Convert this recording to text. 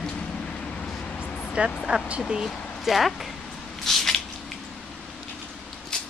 Steps up to the deck.